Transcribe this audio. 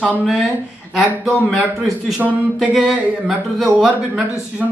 সামনে একদম metro station থেকে, মেট্রো যে overbridge metro station.